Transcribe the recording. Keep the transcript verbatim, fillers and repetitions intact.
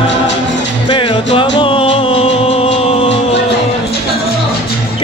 Pero tu amor.